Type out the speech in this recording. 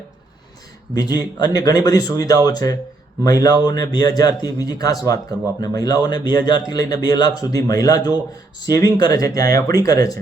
બીજી અન્ય ઘણી બધી સુવિધાઓ છે. મહિલાઓને 2000થી, બીજી ખાસ વાત કરું આપને, મહિલાઓને 2000થી લઈને 2 લાખ સુધી મહિલા જો સેવિંગ કરે છે, ત્યાં એફડી કરે છે.